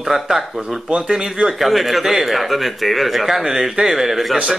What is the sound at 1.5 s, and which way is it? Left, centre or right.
Speech, centre.